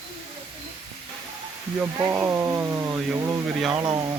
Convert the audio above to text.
எப்பா எவ்வளோ பெரிய ஆழம்.